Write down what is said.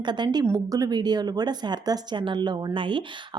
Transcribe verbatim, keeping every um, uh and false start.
కదండి. ముగ్గులు వీడియోలు కూడా శారదాస్ ఛానల్లో ఉన్నాయి.